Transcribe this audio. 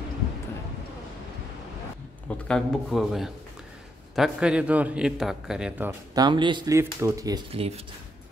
Вот как буква В. Так коридор и так коридор. Там есть лифт, тут есть лифт.